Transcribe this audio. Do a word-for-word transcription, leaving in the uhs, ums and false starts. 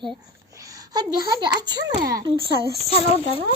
Hadi hadi açalım. Bir saniye, sen orada ver.